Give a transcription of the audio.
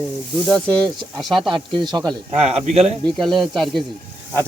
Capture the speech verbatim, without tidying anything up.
দুধ আছে সাত আট কেজি সকালে। হ্যাঁ, আর বিকালে? বিকালে চার কেজি। আচ্ছা।